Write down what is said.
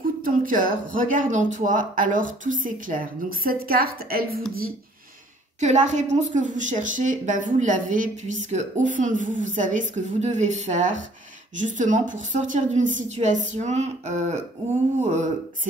Écoute ton cœur, regarde en toi, alors tout s'éclaire. Donc cette carte, elle vous dit que la réponse que vous cherchez, vous l'avez, puisque au fond de vous, vous savez ce que vous devez faire, justement pour sortir d'une situation où c'est